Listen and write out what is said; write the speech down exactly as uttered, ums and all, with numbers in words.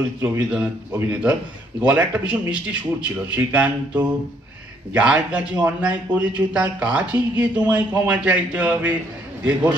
চরিত্র অভিনেতা, গলায় একটা ভীষণ মিষ্টি সুর ছিল। শ্রীকান্ত, যার কাছে অন্যায় করেছো তার কাছেই গিয়ে তোমায় ক্ষমা চাইতে হবে, দেখো।